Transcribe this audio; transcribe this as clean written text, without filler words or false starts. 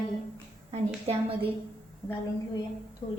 आहे आणि त्यामध्ये घालून घेऊया थोडी.